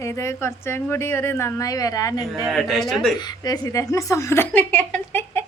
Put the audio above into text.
ഇത് കുറച്ചും കൂടി ഒരു നന്നായി വരാനുണ്ട്. ടേസ്റ്റ് ഉണ്ട്. രസിതന്നെ സമാധാനം.